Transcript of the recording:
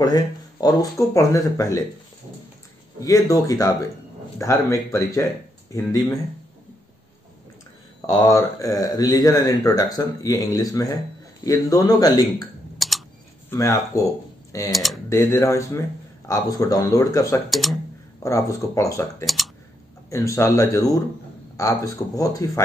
पढ़ें और उसको पढ़ने से पहले ये दो किताबें, धर्म एक परिचय हिंदी में है और religion and introduction ये इंग्लिश में है। ये दोनों का लिंक मैं आपको दे दे रहा हूँ, इसमें आप उसको डाउनलोड कर सकते हैं और आप उसको पढ़ सकते हैं। इंशाअल्लाह ज़रूर आप इसको बहुत ही।